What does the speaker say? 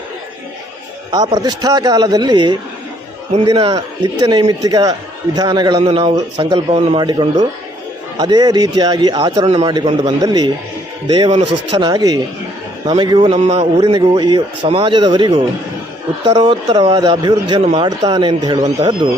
ಆ ಪ್ರತಿಷ್ಠಾ ಕಾಲದಲ್ಲಿ ಮುಂದಿನ ನಿತ್ಯ ನೈಮಿತ್ತಿಕ ವಿಧಾನಗಳನ್ನು ನಾವು ಸಂಕಲ್ಪವನ್ನು ಮಾಡಿಕೊಂಡು ಅದೇ ರೀತಿಯಾಗಿ ಆಚರಣೆ ಮಾಡಿಕೊಂಡು ಬಂದಲ್ಲಿ ದೇವನು ಸುಸ್ಥನಾಗಿ ನಮಗೂ ನಮ್ಮ ಊರಿನಿಗೂ ಈ ಸಮಾಜದವರಿಗೂ ಉತ್ತರೋತ್ತರವಾದ ಅಭಿವೃದ್ಧಿಯನ್ನು ಮಾಡ್ತಾನೆ ಅಂತ ಹೇಳುವಂತಹದ್ದು.